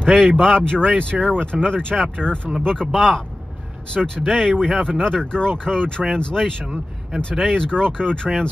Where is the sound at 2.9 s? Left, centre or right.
Centre.